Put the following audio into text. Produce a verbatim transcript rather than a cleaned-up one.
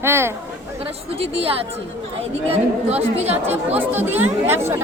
হ্যাঁ। ওটা সুজি দিয়ে আছে, আর এদিকে আছে দশ পিস আছে পোস্ত দিয়ে একশো।